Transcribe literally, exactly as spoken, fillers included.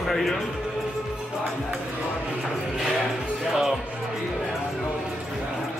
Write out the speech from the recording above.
How are you doing? Um.